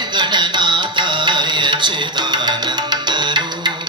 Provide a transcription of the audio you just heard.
गणनाथाय चिदानन्दरूपाय.